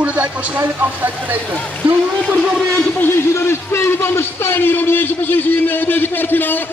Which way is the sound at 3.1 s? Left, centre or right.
Left.